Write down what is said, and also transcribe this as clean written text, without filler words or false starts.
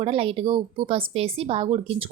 కూడా లైట్గా ఉప్పు పసుపు వేసి బాగా ఉడికించుకోవాలి.